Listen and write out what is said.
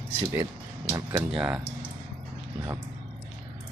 11นะครับกันยา นะครับ